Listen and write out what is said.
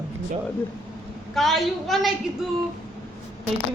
જવા દે. કાળિયું કોને કીધું?